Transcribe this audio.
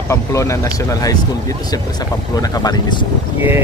Pamplona National High School dito siyempre sa Pamplona, Camarines Sur.